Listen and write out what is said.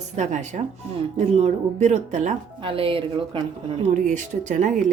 ಹೊಸ್ದಾಗ ಆಶಾ, ಇದು ನೋಡಿ ಉಬ್ಬಿರುತ್ತಲ್ಲ, ಆ ಲೇಯರ್ಗಳು ಕಾಣ್ತವೆ ನೋಡಿ. ನೋಡಿ ಎಷ್ಟು ಚೆನ್ನಾಗಿ.